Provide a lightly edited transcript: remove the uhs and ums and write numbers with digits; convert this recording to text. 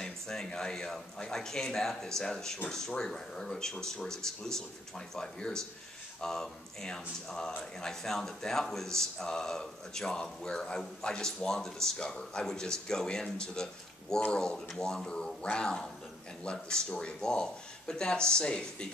Thing. I came at this as a short story writer. I wrote short stories exclusively for 25 years. And I found that that was a job where I just wanted to discover. I would just go into the world and wander around and let the story evolve. But that's safe.